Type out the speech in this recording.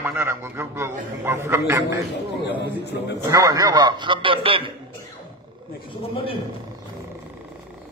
Mwana rangu nge udo ufumbwa mfula mbembe. Hewa, hewa, mfula mbembe.